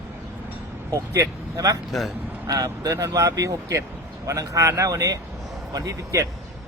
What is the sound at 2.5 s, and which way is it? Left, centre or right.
A man's voice, right.